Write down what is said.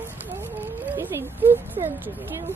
You think this to do?